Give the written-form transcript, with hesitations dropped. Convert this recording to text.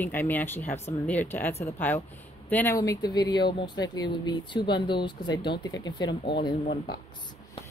Think I may actually have some in there to add to the pile. Then I will make the video. Most likely it will be two bundles because I don't think I can fit them all in one box.